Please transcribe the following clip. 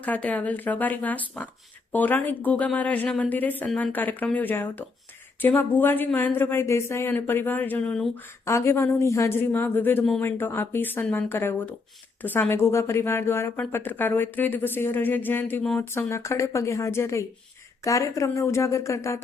ખાતે આવેલ રબારીવાસમાં પૌરાણિક ગોગા મહારાજના મંદિરે સન્માન કાર્યક્રમ યોજાયો હતો, જેમાં ભુવાજી મહેન્દ્રભાઈ દેસાઈ અને પરિવારજનોનું આગેવાનોની હાજરીમાં વિવિધ મોમેન્ટો આપી સન્માન કરાયું હતું. તો સામે ગોગા પરિવાર દ્વારા પણ પત્રકારોએ ત્રિદિવસીય રજત જયંતિ મહોત્સવના ખડે પગે હાજર રહી કાર્યક્રમને ઉજાગર કરતા.